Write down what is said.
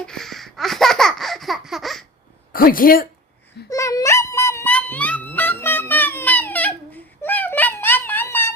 Koj.